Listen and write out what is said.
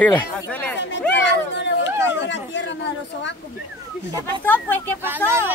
Se metió al agua y no le cayó la tierra, no de los sobacos. ¿Qué pasó, pues? ¿Qué pasó?